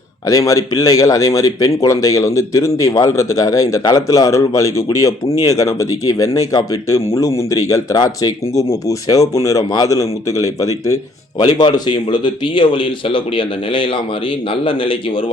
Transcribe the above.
அதே மாதிரி பிள்ளைகள், அதே மாதிரி பெண் குழந்தைகள் வந்து திருந்தி வாழ்கிறதுக்காக இந்த தலத்தில் அருள் பாலிக்கக்கூடிய புண்ணிய கணபதிக்கு வெண்ணெய் காப்பிட்டு முழு முந்திரிகள், திராட்சை, குங்குமப்பூ, சிவப்பு நிற மாதுளை முத்துக்களை பதித்து வழிபாடு செய்யும் பொழுது தீய வழியில் செல்லக்கூடிய அந்த நிலையெல்லாம் மாறி நல்ல நிலைக்கு வருவாங்க.